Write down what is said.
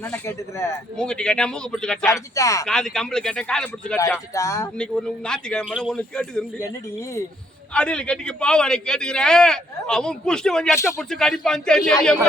என்ன கேட்டுக்கிற? மூக்குத்தி கேட்டா மூக்கு பிடிச்சு கடிச்சான். கடிச்சிட்டா. காது கம்பள கேட்டா காதை பிடிச்சு கடிச்சான். கடிச்சிட்டா. இன்னைக்கு ஒண்ணு ஞாயிற்றுக்கிழமை ஒண்ணு கேட்டுக்கிறேன். என்னடி? அடியில கட்டிக்க பாவாடை கேட்டுக்கிறேன். அவன் குஷ்டு வந்து எத்த பிடிச்சு கடிப்பான்னு தெரியல.